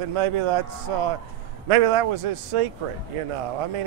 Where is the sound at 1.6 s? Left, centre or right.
Right.